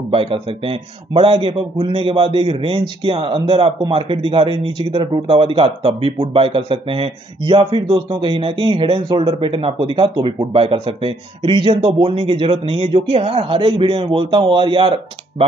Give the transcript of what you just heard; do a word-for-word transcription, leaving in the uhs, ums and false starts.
Bye कर सकते हैं। बड़ा गैप अप खुलने के बाद एक रेंज के अंदर आपको मार्केट दिखा रहे हैं, नीचे की तरफ टूटता हुआ दिखा तब भी पुट बाय कर सकते हैं, या फिर दोस्तों कहीं ना कहीं head and shoulder pattern आपको दिखा तो भी पुट बाय कर सकते हैं। रीजन तो बोलने की जरूरत नहीं है, जो कि यार हर एक वीडियो में बोलता हूं और यार।